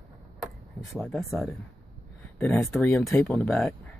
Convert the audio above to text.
You slide that side in. Then it has 3M tape on the back.